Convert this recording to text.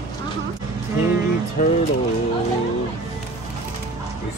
Uh-huh. Candy Turtle.